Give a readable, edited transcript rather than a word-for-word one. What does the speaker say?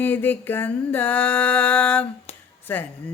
கந்தா.